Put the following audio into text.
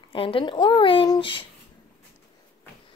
And an orange.